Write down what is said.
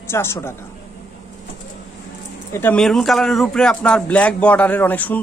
400 টাকা। এটা মেরুন কালারের উপরে আপনার ব্ল্যাক বর্ডারের অনেক সুন্দর।